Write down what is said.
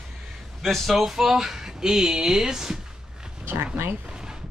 This sofa is Jackknife.